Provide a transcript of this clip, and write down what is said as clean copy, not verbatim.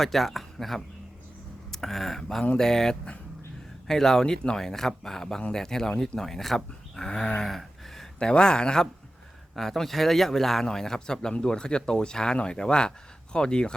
จะนะครับ บังแดด ให้เรานิดหน่อยนะครับบังแดดให้เรานิดหน่อยนะครับ แต่ว่านะครับ ต้องใช้ระยะเวลาหน่อยนะครับสำหรับลำดวนเขาจะโตช้าหน่อย แต่ว่าข้อดีของ